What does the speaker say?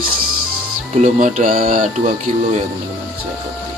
Belum ada 2 kilo ya teman-teman, saya kopi.